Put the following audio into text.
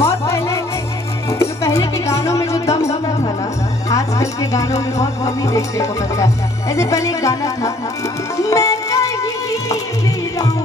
बहुत पहले, जो पहले के गानों में जो दम होता था ना, आजकल के गानों में बहुत कमी देखने को मिलता है। ऐसे पहले एक गाना था, मैं कहीं भी रहूं।